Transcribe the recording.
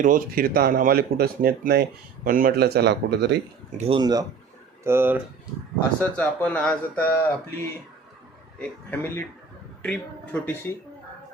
रोज फिरता आणि आम्हाला कुठंच नेत नाही, म्हणून म्हटलं चला कुठंतरी घेऊन जा. तर असंच आपण आज आता आपली एक फॅमिली ट्रिप छोटीशी.